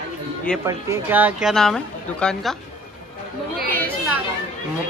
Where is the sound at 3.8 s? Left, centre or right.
Centre.